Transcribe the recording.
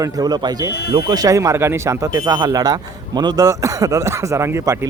ठेवलं पाहिजे. लोकशाही मार्गाने शांततेचा हा लढा मनोज दादा जरांगे पाटील.